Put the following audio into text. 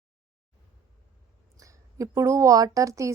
ఇప్పుడు వాటర్.